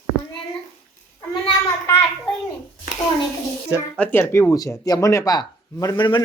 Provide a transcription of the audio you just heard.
મને આમાં ખાસ હોય ને તો નીકળી. અત્યારે પીવું છે ત્યાં મને પા મને મને.